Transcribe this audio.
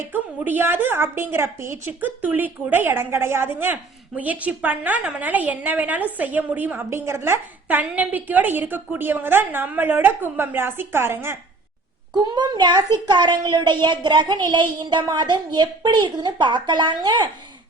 வரைக்கும் முடியாது அப்படிங்கிற பேச்சுக்கு துளி கூட இடம் கிடையாதுங்க. முயற்சி பண்ணா நம்மளால என்ன வேணாலும் செய்ய முடியும் அப்படிங்கறதுல தன்னம்பிக்கையோட இருக்கக்கூடியவங்க தான் நம்மளோட கும்பம் ராசிக்காரங்க. கும்பம் ராசிக்காரங்களுடைய கிரக நிலை இந்த மாதம் எப்படி இருக்குதுன்னு பார்க்கலாங்க.